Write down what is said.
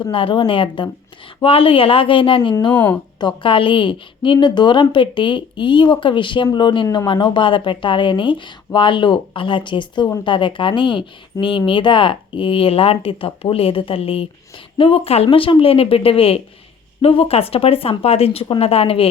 అని అర్థం. వాళ్ళు ఎలాగైనా నిన్ను తొక్కాలి, నిన్ను దూరం పెట్టి ఈ ఒక విషయంలో నిన్ను మనోబాధ పెట్టాలి అని వాళ్ళు అలా చేస్తూ ఉంటారే కానీ నీ మీద ఎలాంటి తప్పు లేదు తల్లి. నువ్వు కల్మషం లేని బిడ్డవే, నువ్వు కష్టపడి సంపాదించుకున్న దానివే.